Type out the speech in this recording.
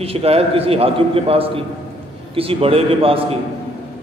शिकायत किसी हाकिम के पास की, किसी बड़े के पास की।